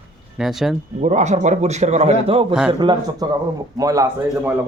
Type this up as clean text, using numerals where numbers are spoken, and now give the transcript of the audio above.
নিয়ে আসেন। গরু আসার পরে পরিষ্কার করা হয়নি তো, পরিষ্কার করলে আর চকচক আবার ময়লা আছে, এই যে ময়লা।